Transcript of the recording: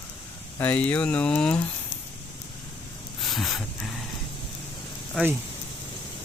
Ayun oh. Ay.